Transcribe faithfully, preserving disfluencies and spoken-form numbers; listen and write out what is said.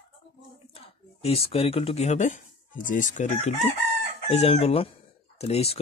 A square equal to কি হবে? যে square equal to, এই যে আমি বললাম, তাহলে এ স্কোয়ার।